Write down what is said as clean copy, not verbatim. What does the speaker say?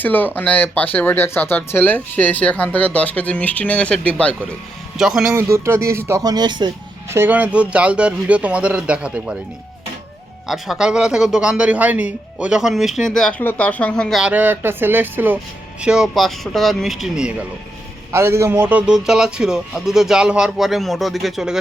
ছিল মানে পাশের বাড়ি এক চাচার ছেলে, সে এসে এখান থেকে 10 কেজি মিষ্টি নিয়ে গেছে ডিব্বায় করে। যখন আমি দুধটা দিয়েছি তখনই এসছে, সেই কারণে দুধ জাল দেওয়ার ভিডিও তোমাদের আর দেখাতে পারিনি। আর সকালবেলা থেকে দোকানদারি হয়নি। ও যখন মিষ্টি নিতে আসলো তার সঙ্গে সঙ্গে আরও একটা ছেলে এসেছিলো, সেও 500 টাকার মিষ্টি নিয়ে গেল। আর এদিকে মোটর দুধ চালাচ্ছিল, আর দুধের জাল হওয়ার পরে মোটর দিকে চলে গেছে।